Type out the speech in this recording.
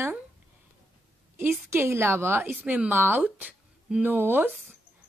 इसके अलावा इसमें माउथ, नोज।